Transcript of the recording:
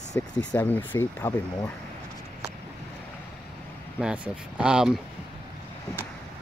60, 70 feet, probably more. Massive.